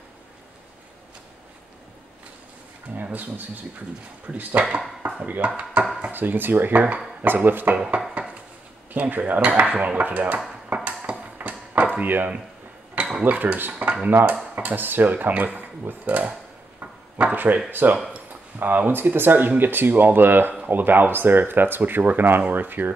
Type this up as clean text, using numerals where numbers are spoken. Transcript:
And this one seems to be pretty stuck. There we go. So you can see right here, as I lift the cam tray out, I don't actually want to lift it out, but the lifters will not necessarily come with the tray. So once you get this out, you can get to all the valves there if that's what you're working on, or if you're